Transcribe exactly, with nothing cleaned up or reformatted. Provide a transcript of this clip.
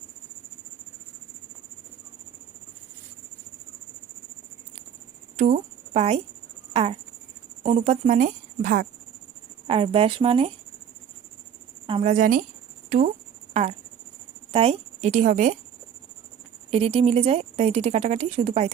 Two পাই আর। অনুপাত মানে ভাগ, আর ব্যাস মানে আমরা জানি টু আর, তাই এটি হবে, এটি এটি মিলে যায়, তাই এটি এটি কাটাকাটি, শুধু পাই।